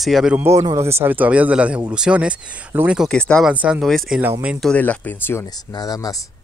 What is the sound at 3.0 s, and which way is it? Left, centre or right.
Speech, centre.